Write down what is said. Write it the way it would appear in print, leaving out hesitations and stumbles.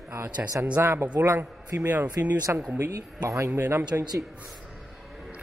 Trải sàn da bọc vô lăng, phim là phim Newsan của Mỹ, bảo hành 10 năm cho anh chị.